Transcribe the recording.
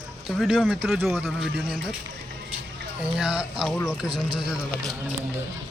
તો વિડીયો મિત્રો જુઓ તમે, વિડીયોની અંદર અહીંયા આવું લોકેશન છે તલાપુરની અંદર.